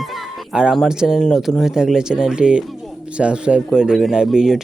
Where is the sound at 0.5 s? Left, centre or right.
Right.